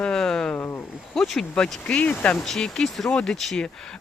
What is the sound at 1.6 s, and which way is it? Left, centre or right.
Speech, left.